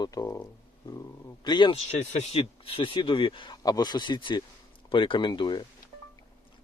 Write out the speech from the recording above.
То клієнт ще й сусідові або сусідці порекомендує.